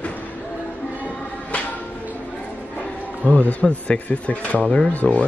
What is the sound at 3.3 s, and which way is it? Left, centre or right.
A man's voice, left.